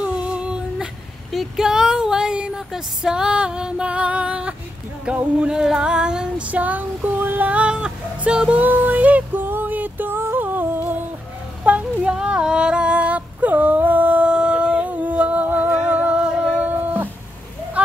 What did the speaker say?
Ikaw ay makasama. Ikaw na lang ang siyang kulang sa buhay ko ito. Pangarap ko.